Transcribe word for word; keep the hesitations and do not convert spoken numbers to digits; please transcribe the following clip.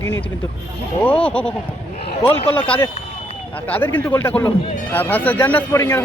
নিয়ে নিয়েছে কিন্তু। ও হো হো হো। গোল করলো কাদের, আর কাদের কিন্তু গোলটা করলো ভার্সেস জান্নাত স্পোর্টিং এর।